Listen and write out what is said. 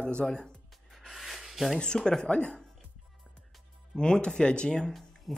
Olha, já vem super afiada, olha, muito afiadinha.